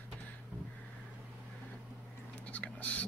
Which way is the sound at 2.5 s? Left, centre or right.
Left.